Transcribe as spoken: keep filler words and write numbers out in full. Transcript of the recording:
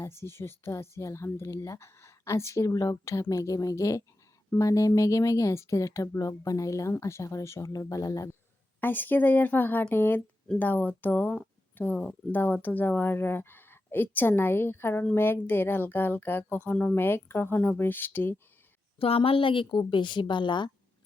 আছি, সুস্থ আছি আলহামদুলিল্লাহ। আজকের ব্লগটা মেঘে মেঘে, মানে মেঘে মেঘে আজকের একটা ব্লগ বানাইলাম। আশা করি সকলের ভালো লাগবে। আজকে যাইয়ার ফাঁকানে দাওয়াত, তো দাওয়াত যাওয়ার ইচ্ছা নাই, কারণ মেঘ দের হালকা হালকা, কখনো মেঘ কখনো বৃষ্টি। তো আমার লাগে খুব বেশি বালা।